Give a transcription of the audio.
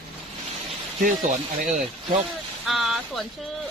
ชื่อสวนอะไรเอ่ยโชค สวนชื่อ